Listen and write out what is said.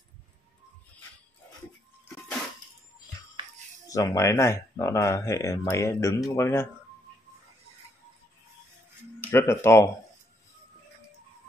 Dòng máy này nó là hệ máy đứng các bác nhé, rất là to.